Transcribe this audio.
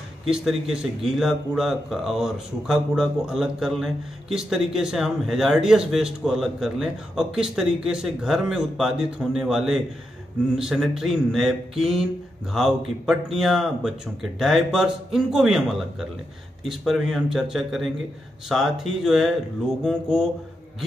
किस तरीके से गीला कूड़ा और सूखा कूड़ा को अलग कर लें, किस तरीके से हम हैजार्डियस वेस्ट को अलग कर लें और किस तरीके से घर में उत्पादित होने वाले सैनिटरी नैपकिन, घाव की पट्टियाँ, बच्चों के डायपर्स, इनको भी हम अलग कर लें, इस पर भी हम चर्चा करेंगे। साथ ही जो है लोगों को।